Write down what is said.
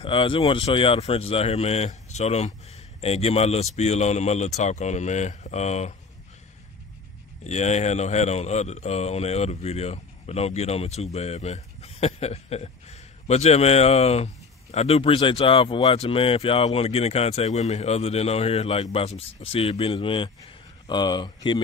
I just wanted to show y'all the Frenchies out here, man. Show them and get my little spiel on it, my little talk on it, man. Yeah, I ain't had no hat on that other video, but don't get on me too bad, man. But yeah, man, I do appreciate y'all for watching, man. If y'all want to get in contact with me other than on here, like about some serious business, man, hit me.